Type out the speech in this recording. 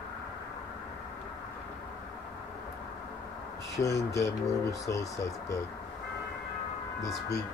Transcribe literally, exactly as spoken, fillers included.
Shouldn't get murder sole suspect this week.